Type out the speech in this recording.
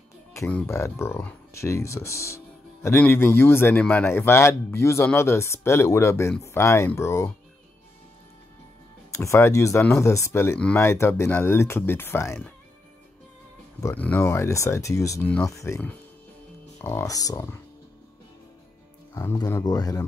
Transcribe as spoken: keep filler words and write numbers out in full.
King bad, bro. Jesus. I didn't even use any mana. If I had used another spell, it would have been fine, bro. If I had used another spell, it might have been a little bit fine. But no, I decided to use nothing. Awesome. I'm gonna go ahead and